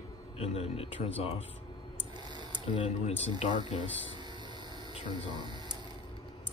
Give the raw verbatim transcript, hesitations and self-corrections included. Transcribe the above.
And then it turns off. And then when it's in darkness, it turns on.